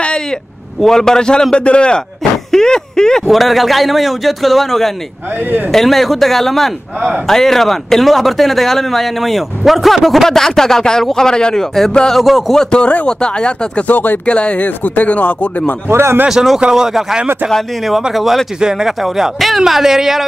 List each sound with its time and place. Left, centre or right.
0.7 s speech: centre
3.3 s a man's voice: centre
12.1 s a man's voice: centre
12.7 s speech: left
13.8 s speech: left
14.2 s speech: left
15.9 s speech: right
16.3 s speech: centre
18.1 s a man's voice: centre